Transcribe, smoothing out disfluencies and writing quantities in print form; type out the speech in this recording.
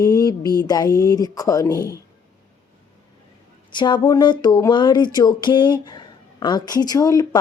বিদায়ের ক্ষণে। চাবো না তোমার চোখে আঁখি জল।